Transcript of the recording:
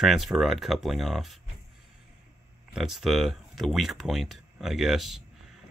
Transfer rod coupling off. That's the weak point, I guess.